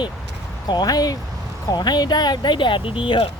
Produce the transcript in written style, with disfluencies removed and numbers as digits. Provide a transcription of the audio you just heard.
ขอให้ได้แดดดีๆเหอะ